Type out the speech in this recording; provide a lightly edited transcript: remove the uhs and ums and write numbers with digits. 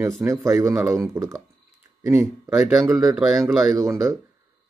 ന്യൂസിന് 5 എന്ന അളവും കൊടുക്കാം. ഇനി right angled triangle ആയതുകൊണ്ട്